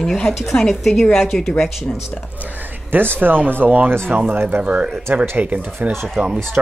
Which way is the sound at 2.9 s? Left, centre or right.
Right.